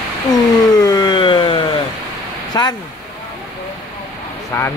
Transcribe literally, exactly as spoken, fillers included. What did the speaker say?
Uh, San. San.